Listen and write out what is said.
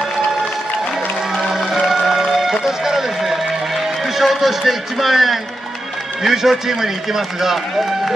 今年からですね、副賞として1万円優勝チームに行きますが。